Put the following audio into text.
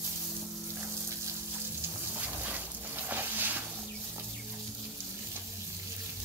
(no speech)